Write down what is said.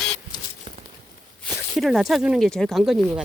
키를 낮춰주는 게 제일 관건인 것 같아요.